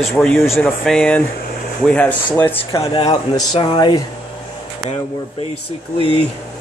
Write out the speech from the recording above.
We're using a fan. We have slits cut out in the side, and we're basically